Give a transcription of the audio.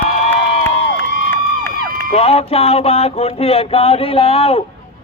ของชาวบางขุนเทียนคราวที่แล้ว